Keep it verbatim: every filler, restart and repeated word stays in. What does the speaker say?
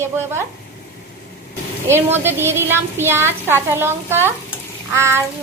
দেবো এবার। এর মধ্যে দিয়ে দিলাম পেঁয়াজ, কাঁচা লঙ্কা আর।